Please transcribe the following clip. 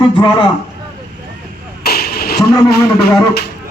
జ్వాల చంద్రమోహన్ రెడ్డి గారు.